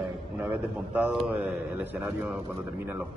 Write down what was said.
Una vez desmontado el escenario, cuando terminen los